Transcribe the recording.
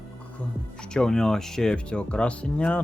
Що у нього ще є в цього красення?